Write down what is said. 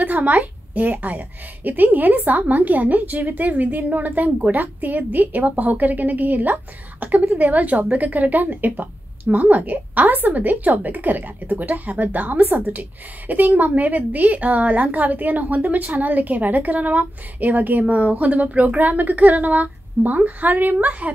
තමයි ඒ අය. ඉතින් ඒ නිසා මං කියන්නේ ජීවිතේ විඳින්න ඕන තැන් ගොඩක් තියෙද්දි ඒවා පහු කරගෙන ගිහිල්ලා අකමැති දේවල් ජොබ් එක කරගන්න එපා. මං වගේ ආසම දේ ජොබ් එක කරගන්න. එතකොට හැමදාම සතුටින්. ඉතින් මං මේ වෙද්දි ලංකාවේ තියෙන හොඳම channel එකේ වැඩ කරනවා. ඒ වගේම හොඳම ප්‍රෝග්‍රෑම් එක කරනවා. මං හරිම.